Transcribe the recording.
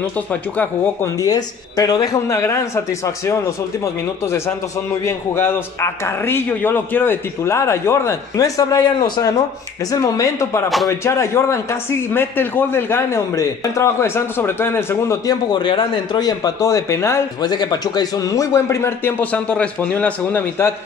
Minutos Pachuca jugó con 10, pero deja una gran satisfacción. Los últimos minutos de Santos son muy bien jugados. A Carrillo yo lo quiero de titular, a Jordan. No está Brian Lozano, es el momento para aprovechar a Jordan. Casi mete el gol del gane, hombre. El trabajo de Santos, sobre todo en el segundo tiempo. Gorriarán entró y empató de penal. Después de que Pachuca hizo un muy buen primer tiempo, Santos respondió en la segunda mitad.